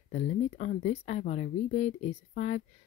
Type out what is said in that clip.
The limit on this Ibotta rebate is 5.